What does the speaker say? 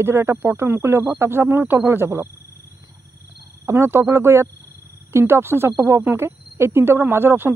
এইদৰে এটা পৰ্টেল মুকলি হ'ব। তাৰপিছত আপোনালোকে তলফালে যাব অলপ। আপোনালোকে তলফালে গৈ ইয়াত তিনিটা অপশ্যন চাব পাব। আপোনালোকে এই তিনিটাৰ পৰা মাজৰ অপশ্যন।